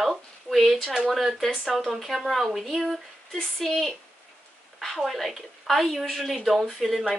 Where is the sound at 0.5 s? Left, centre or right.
Centre.